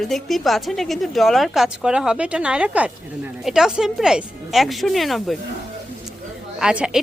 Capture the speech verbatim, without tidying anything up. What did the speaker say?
দেখতেই পাচ্ছেন, এটা কিন্তু ডলার কাজ করা হবে। এটা নায়রা কাট, এটাও সেম প্রাইস একশো নিরানব্বই। আচ্ছা।